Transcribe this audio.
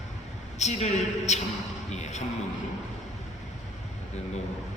찌를 장이에요, 한문으로. 뭐.